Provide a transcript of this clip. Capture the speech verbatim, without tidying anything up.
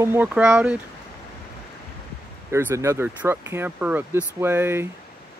More crowded. There's another truck camper up this way.